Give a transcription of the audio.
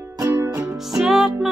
Set